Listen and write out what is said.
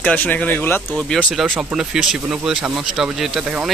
Collection এখানে এগুলা। তো ভিউয়ার্স, এটাও সম্পূর্ণ ফিউজ শিপনের উপরে সামনে অংশটা হবে যেটা দেখেন অনেক।